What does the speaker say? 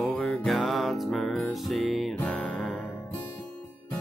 Over God's mercy line.